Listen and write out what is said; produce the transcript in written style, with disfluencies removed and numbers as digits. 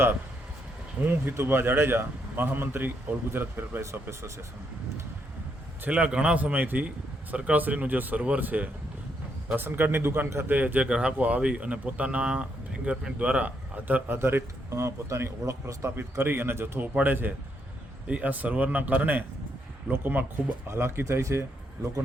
હું હિતુભા જાડેજા, મહામંત્રી, All Gujarat Fair Price Shop Association. છેલ્લા ઘણા સમયથી સરકારશ્રીનું જે સર્વર છે, રાશન કાર્ડની દુકાન ખાતે જે ગ્રાહકો આવી અને પોતાના ફિંગરપ્રિન્ટ દ્વારા આધાર આધારિત પોતાની ઓળખ પ્રસ્થાપિત કરી અને જથ્થો ઉપાડે છે, એ આ સર્વરના કારણે લોકોમાં ખૂબ હાલાકી થાય છે. લોકોને.